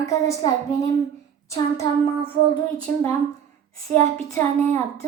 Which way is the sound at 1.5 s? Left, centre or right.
Centre.